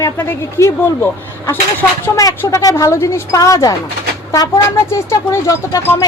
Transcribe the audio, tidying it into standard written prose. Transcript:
আপনাদেরকে কি বলবো, আসলে সবসময় 100 টাকায় ভালো জিনিস পাওয়া যায় না। তারপর আমরা চেষ্টা করি যতটা কমে।